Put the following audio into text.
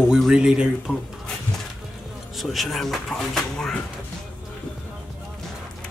We relayed every pump, so it shouldn't have no problems no more.